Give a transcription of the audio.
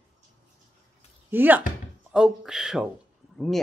Ja, ook zo. Ja.